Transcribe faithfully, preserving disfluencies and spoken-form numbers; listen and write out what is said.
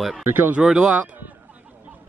Here comes Rory Delap.